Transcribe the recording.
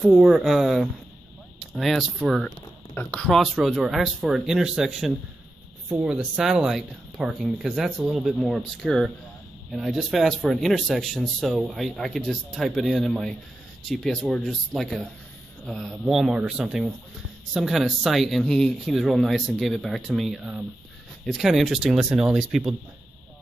I asked for a crossroads, or asked for an intersection for the satellite parking, because that's a little bit more obscure. And I just asked for an intersection so I could just type it in my GPS, or just like a Walmart or something, some kind of site, and he was real nice and gave it back to me. It's kind of interesting listening to all these people.